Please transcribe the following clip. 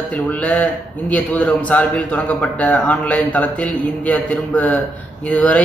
உள்ள இந்திய தூதரகம் சார்பில் தொடங்கப்பட்ட ஆன்லைன் தளத்தில் இந்தியா திரும்ப இதுவரை.